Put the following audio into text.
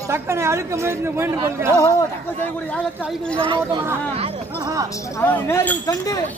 தக்கனை அழுக்க முயன்று கொள்கிறான். ஓஹோ, தக்க செய்யக்கூடிய யாகத்தை அழிக்க அவனை நேரில் கண்டு.